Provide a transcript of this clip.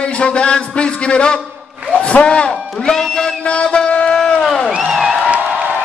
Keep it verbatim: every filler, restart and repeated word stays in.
Racial dance, please give it up for Logan Nathan.